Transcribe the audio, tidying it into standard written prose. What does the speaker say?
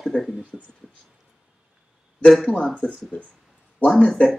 To that initial situation? There are two answers to this. One is that